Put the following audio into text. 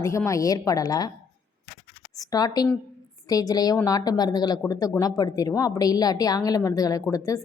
அதிகமாக ஏற்படலை. ஸ்டார்டிங் ஸ்டேஜ்லேயும் நாட்டு மருந்துகளை கொடுத்து குணப்படுத்திடுவோம். அப்படி இல்லாட்டி ஆங்கில மருந்துகளை கொடுத்து.